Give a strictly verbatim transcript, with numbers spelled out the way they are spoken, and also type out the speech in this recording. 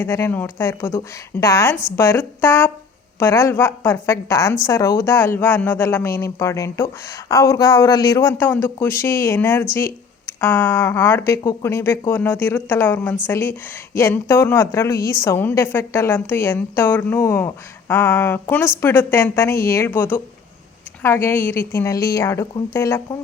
ಇದ್ದಾರೆ, ನೋಡ್ತಾ ಇರ್ಬೋದು. ಡ್ಯಾನ್ಸ್ ಬರುತ್ತಾ ಬರಲ್ವಾ, ಪರ್ಫೆಕ್ಟ್ ಡ್ಯಾನ್ಸರ್ ಹೌದಾ ಅಲ್ವಾ ಅನ್ನೋದೆಲ್ಲ ಮೇನ್ ಇಂಪಾರ್ಟೆಂಟು. ಅವ್ರಿಗೆ ಅವರಲ್ಲಿರುವಂಥ ಒಂದು ಖುಷಿ, ಎನರ್ಜಿ, ಹಾಡಬೇಕು ಕುಣಿಬೇಕು ಅನ್ನೋದು ಇರುತ್ತಲ್ಲ ಅವ್ರ ಮನಸ್ಸಲ್ಲಿ, ಎಂಥವ್ರನ್ನೂ ಅದರಲ್ಲೂ ಈ ಸೌಂಡ್ ಎಫೆಕ್ಟಲ್ಲಂತೂ ಎಂಥವ್ರನ್ನೂ ಕುಣಿಸ್ಬಿಡುತ್ತೆ ಅಂತಲೇ ಹೇಳ್ಬೋದು. ಹಾಗೆ ಈ ರೀತಿಯಲ್ಲಿ ಹಾಡು ಕುಣಿತ ಎಲ್ಲ.